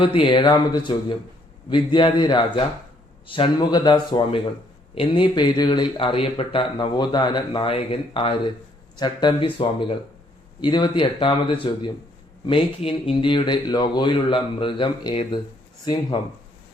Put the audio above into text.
27-ാമത്തെ ചോദ്യം, വിദ്യാധിരാജ, ഷൺമുഖദാസ് സ്വാമികൾ എന്നീ പേരുകളിൽ അറിയപ്പെട്ട നവോത്ഥാന നായകൻ ആര്? ചട്ടമ്പി സ്വാമികൾ. 28-ാമത്തെ ചോദ്യം, മേക്ക് ഇൻ ഇന്ത്യയുടെ ലോഗോയിലുള്ള മൃഗം ഏത്? സിംഹം.